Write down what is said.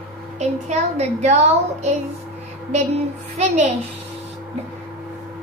Until the dough is been finished.